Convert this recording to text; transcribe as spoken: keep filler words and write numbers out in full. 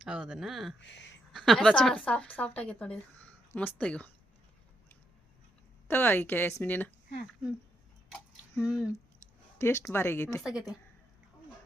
ಹೌದನಾ? Soft soft ಆಗೈತೆ ನೋಡಿ. ಮಸ್ತ್ ಆಗ್ಯವ. ತಗೋ ಈಕೆ ಯಸ್ಮಿನೇನ. ಹ್ಮ್. ಟೇಸ್ಟ್ ಭಾರಿ ಆಗೈತಿ. ಮಸ್ತ್ ಆಗೈತಿ.